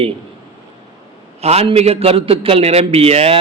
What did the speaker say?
ஆன்மீக கருத்துக்கள் நிரம்பிய.